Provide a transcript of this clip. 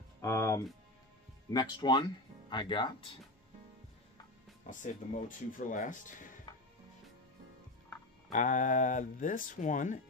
Next one I got, I'll save the Motu for last. This one